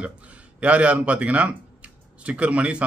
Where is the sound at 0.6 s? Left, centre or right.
Right.